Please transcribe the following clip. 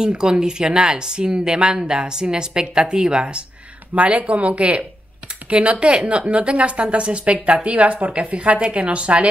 Incondicional, sin demanda, sin expectativas, ¿vale? Como que no tengas tantas expectativas, porque fíjate que nos sale